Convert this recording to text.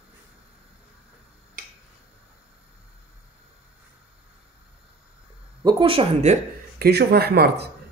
دوك واش راح ندير؟ كي نشوفها حمارت.